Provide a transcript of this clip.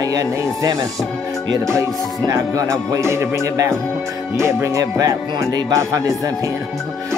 Your name's damn it. Yeah, the place is not gonna wait to bring it back. Yeah, bring it back one day by find this pin.